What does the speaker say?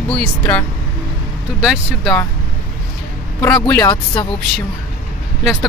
Быстро. Туда-сюда. Прогуляться, в общем. Ляс.